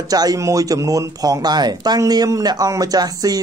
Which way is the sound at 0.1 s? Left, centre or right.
Right.